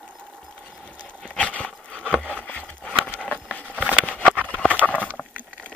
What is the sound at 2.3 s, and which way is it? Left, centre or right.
Wood, left.